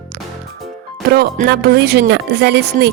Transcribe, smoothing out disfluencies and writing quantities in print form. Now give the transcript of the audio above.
Про наближення залізниці.